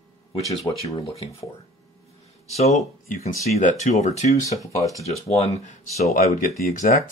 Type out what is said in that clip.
which is what you were looking for. So you can see that 2 over 2 simplifies to just 1, so I would get the exact